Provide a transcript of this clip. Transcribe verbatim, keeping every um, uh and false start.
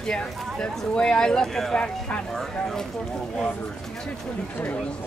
Yeah, that's the way I look at that kind of stuff. Two twenty-three.